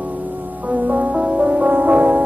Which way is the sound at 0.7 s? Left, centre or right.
Right.